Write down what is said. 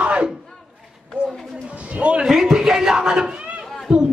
Hindi kailangan ng.